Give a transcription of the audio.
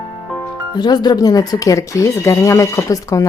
Rozdrobnione cukierki zgarniamy kopystką na